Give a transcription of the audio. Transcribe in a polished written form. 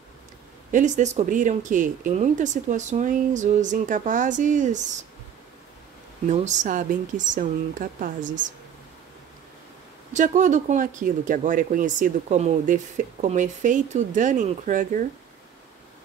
Eles descobriram que, em muitas situações, os incapazes não sabem que são incapazes. De acordo com aquilo que agora é conhecido como efeito Dunning-Kruger,